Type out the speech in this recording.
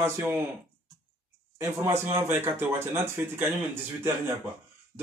Information envoyé kate wacha nanti feti ka ɲimen 18 heures ɲa quoi.